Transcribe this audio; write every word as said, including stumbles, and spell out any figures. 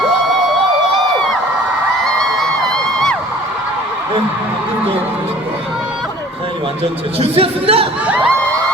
네, 방금도 다행히 완전체 준수였습니다.